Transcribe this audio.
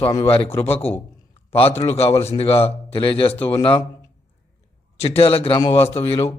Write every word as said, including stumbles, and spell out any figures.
స్వామివారి కృపకు పాత్రులు కావాల్సిందిగా తెలియజేస్తూ ఉన్నాం. చిట్యాల గ్రామ వాస్తవ్యులు.